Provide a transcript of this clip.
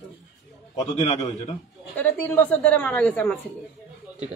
কতদিন আগে হয়েছে এটা? এটা 3 বছর ধরে মারা গেছে আমার ছেলে। ঠিক আছে।